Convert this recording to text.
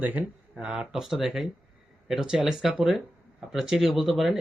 দেখেন, আর টপসটা দেখাই। এটা হচ্ছে অ্যালেক্স কাপড়ের, আপনারা চেরিও বলতে পারেন।